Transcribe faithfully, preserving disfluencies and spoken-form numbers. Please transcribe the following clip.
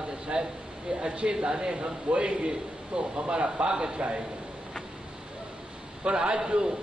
है साहब कि अच्छे दाने हम बोएंगे तो हमारा पाक अच्छा आएगा। पर आज जो।